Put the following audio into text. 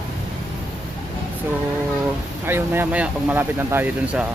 So ayun, maya maya pag malapit na tayo dun sa